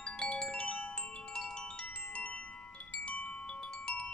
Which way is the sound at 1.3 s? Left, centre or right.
Centre.